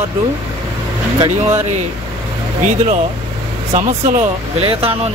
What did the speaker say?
Ward కడియంవారి వీధిలో సమస్యలు విలయతాండం.